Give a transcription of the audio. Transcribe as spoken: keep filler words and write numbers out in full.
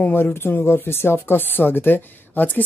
हमारे YouTube channel और फिर से आपका स्वागत है। आज की।